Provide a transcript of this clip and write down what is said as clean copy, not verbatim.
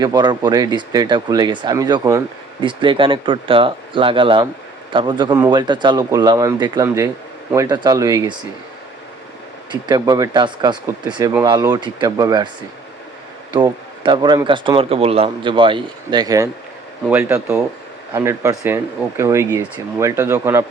পড়ার পরে ডিসপ্লেটা খুলে গেছে। আমি যখন ডিসপ্লে কানেক্টরটা লাগালাম, তারপর যখন মোবাইলটা চালু করলাম, আমি দেখলাম যে মোবাইলটা চালু হয়ে গেছে, ঠিকঠাকভাবে টাচ কাজ করতেছে এবং আলোও ঠিকঠাকভাবে আসছে। তো তারপরে আমি কাস্টমারকে বললাম যে ভাই দেখেন, মোবাইলটা তো 100% ওকে হয়ে গিয়েছে। মোবাইলটা যখন